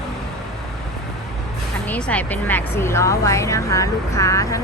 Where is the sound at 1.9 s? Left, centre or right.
Centre.